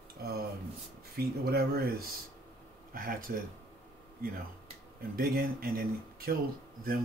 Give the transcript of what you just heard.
Feat or whatever is I had to, you know, embiggen and then kill them.